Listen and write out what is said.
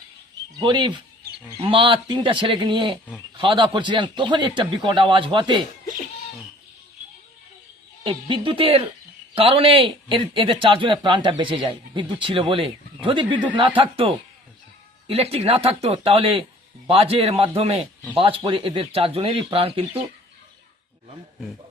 গরিব মা তিনটা ছেলেকে নিয়ে খাওয়া দাওয়া করছিলেন, তখনই একটা বিকট আওয়াজ হওয়াতে এই বিদ্যুতের কারণে এদের চারজনের প্রাণটা বেঁচে যায়, বিদ্যুৎ ছিল বলে। যদি বিদ্যুৎ না থাকতো, ইলেকট্রিক না থাকতো, তাহলে বাজের মাধ্যমে বাজ পড়ে এদের চারজনেরই প্রাণ কিন্তু।